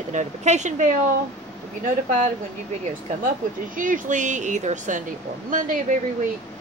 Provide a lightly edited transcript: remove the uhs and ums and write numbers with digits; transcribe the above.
Hit the notification bell to be notified when new videos come up, which is usually either Sunday or Monday of every week.